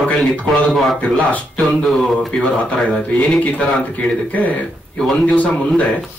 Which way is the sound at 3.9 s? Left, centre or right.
Left.